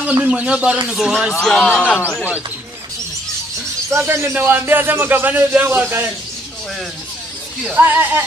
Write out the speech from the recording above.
Mimi mwenyewe bado niko hai, si ameenda. Sasa nimewaambia sema gavana bibi yangu akaenda.